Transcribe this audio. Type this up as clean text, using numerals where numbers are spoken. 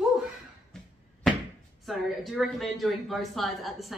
Whew. So I do recommend doing both sides at the same